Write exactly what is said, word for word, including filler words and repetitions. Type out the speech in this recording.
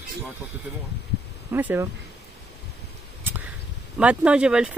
Ouais, je pense que c'est bon. Hein. Oui, c'est bon. Maintenant, je vais le faire.